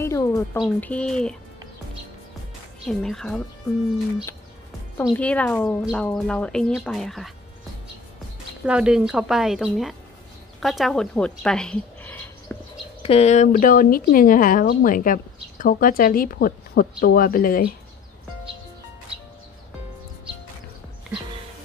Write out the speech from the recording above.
ให้ดูตรงที่ เห็นไหมคะ ตรงที่เราไอ้นี่ไปอะค่ะ เราดึงเขาไปตรงเนี้ย ก็จะหดๆไป คือโดนนิดนึงอะค่ะก็เหมือนกับเขาก็จะรีบหดตัวไปเลย